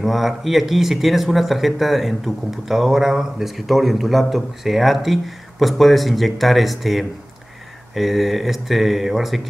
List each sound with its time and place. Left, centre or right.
0.0 s speech: centre